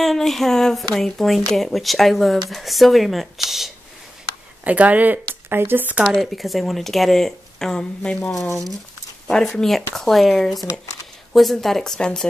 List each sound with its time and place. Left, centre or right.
0.0 s speech: centre
4.6 s speech: right
6.1 s speech: centre